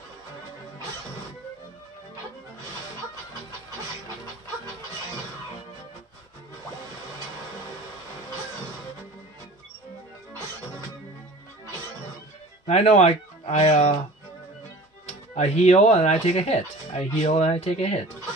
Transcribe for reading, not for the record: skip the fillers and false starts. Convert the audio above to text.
I know I heal and I take a hit. I heal and I take a hit.